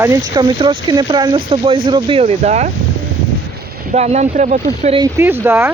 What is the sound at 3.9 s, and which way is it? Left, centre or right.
Speech, right.